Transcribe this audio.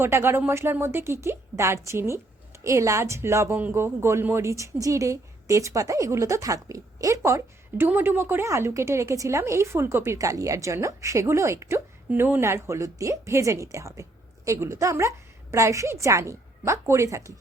গোটা গরম মশলার মধ্যে কি কি? দারচিনি, এলাচ, লবঙ্গ, গোলমরিচ, জিরে, তেজপাতা, এগুলো তো থাকবেই। এরপর ডুমো ডুমো করে আলু কেটে রেখেছিলাম এই ফুলকপির কালিয়ার জন্য, সেগুলো একটু নুন আর হলুদ দিয়ে ভেজে নিতে হবে। এগুলো তো আমরা প্রায়শই জানি বা করে থাকি।